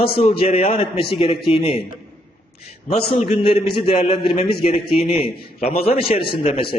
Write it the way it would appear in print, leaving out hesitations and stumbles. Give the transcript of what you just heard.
Nasıl cereyan etmesi gerektiğini, nasıl günlerimizi değerlendirmemiz gerektiğini Ramazan içerisinde mesela.